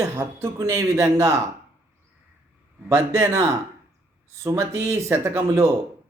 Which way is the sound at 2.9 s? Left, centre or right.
Right.